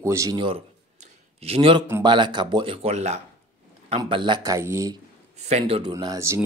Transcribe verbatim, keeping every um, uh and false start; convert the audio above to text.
Ko Junior. Junior tun b'a la ka bɔ ekɔli la, an balila k'a ye fɛn dɔ donna. Junior.